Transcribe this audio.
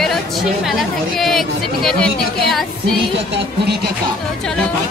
বেরোচ্ছি মেলা থেকে, এক্সিট গেটের দিকে আসছি। তো চলো।